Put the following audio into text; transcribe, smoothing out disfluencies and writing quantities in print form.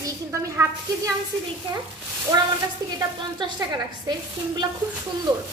কিন্তু আমি half KG আনছি দেখে ওরা আমার কাছ থেকে এটা 50 টাকা রাখছে। সিমগুলো খুব সুন্দর।